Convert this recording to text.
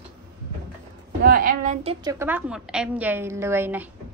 Rồi em lên tiếp cho các bác một em giày lười này.